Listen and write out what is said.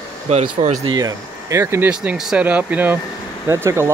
But as far as the air conditioning setup, you know, that took a